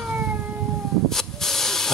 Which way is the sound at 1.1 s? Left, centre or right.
Centre.